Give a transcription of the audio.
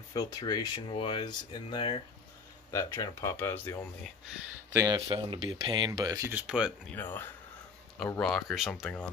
Filtration wise in there. That trying to pop out is the only thing I found to be a pain, but if you just put, you know, a rock or something on